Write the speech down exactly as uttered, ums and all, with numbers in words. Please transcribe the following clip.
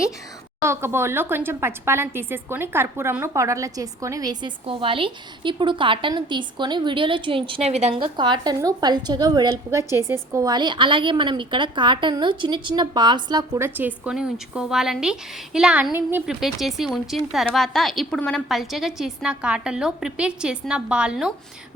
ఒక బౌల్లో కొంచెం పచ్చిపాలను తీసేసుకొని కర్పూరంను పౌడర్లా చేసుకొని వేసేసుకోవాలి. ఇప్పుడు కాటన్ను తీసుకొని వీడియోలో చూపించిన విధంగా కాటన్ను పల్చగా వెడల్పుగా చేసేసుకోవాలి. అలాగే మనం ఇక్కడ కాటన్ను చిన్న చిన్న బాల్స్లా కూడా చేసుకొని ఉంచుకోవాలండి. ఇలా అన్నింటినీ ప్రిపేర్ చేసి ఉంచిన తర్వాత ఇప్పుడు మనం పల్చగా చేసిన కాటన్లో ప్రిపేర్ చేసిన బాల్ను.